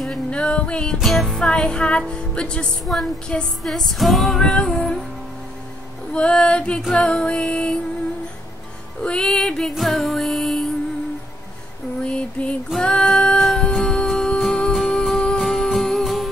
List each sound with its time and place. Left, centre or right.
0.0 s music: centre
0.9 s music: centre
1.4 s speech: centre
2.8 s music: centre
6.1 s speech: centre
9.0 s music: centre
12.0 s a sound: centre
12.7 s music: centre